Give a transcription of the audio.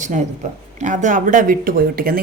ഇതിപ്പം അത് അവിടെ വിട്ടുപോയി ഒട്ടിക്കാൻ.